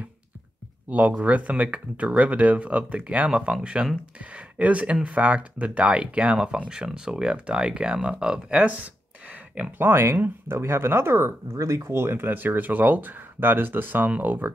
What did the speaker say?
logarithmic derivative of the gamma function is in fact the digamma function. So we have digamma of s, implying that we have another really cool infinite series result, that is the sum over